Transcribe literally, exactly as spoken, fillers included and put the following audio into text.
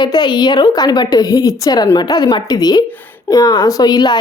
అయితే ఇయ్యరు కానీ బట్ ఇచ్చారనమాట. అది మట్టిది. సో ఇలా.